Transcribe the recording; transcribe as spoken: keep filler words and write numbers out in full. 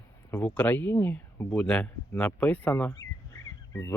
В Україні буде написана.